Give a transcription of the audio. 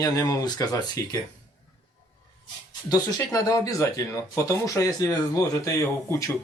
Я не можу сказати скільки. Досушити треба обов'язково, тому що якщо ви зложите його в кучу.